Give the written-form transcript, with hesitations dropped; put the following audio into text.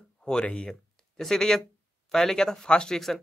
हो रही है। जैसे देखिए पहले क्या था, फास्ट रिएक्शन।